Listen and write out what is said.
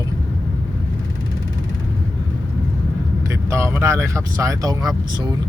ติดต่อมาได้เลยครับ สายตรงครับ